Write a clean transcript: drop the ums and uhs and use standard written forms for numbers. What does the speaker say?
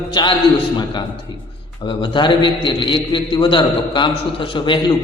4 દિવસમાં કામ થયું. હવે વધારે વ્યક્તિ એટલે એક વ્યક્તિ વધારો તો કામ શું થશે? વહેલું.